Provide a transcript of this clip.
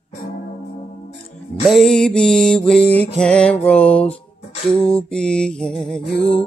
Maybe we can roll through being you.